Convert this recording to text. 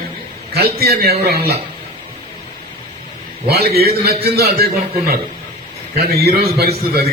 కల్తీ అని ఎవరు అనలా. వాళ్ళకి ఏది నచ్చిందో అదే కొనుక్కున్నారు. కానీ ఈ రోజు పరిస్థితి అది.